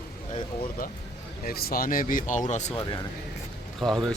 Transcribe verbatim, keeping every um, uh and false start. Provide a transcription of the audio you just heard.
E, orada. Efsane bir aurası var yani. Kahve.